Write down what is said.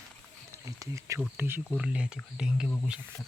तर इथे एक छोटीशी कुर्ली आहे, ती डेंगे बघू शकता.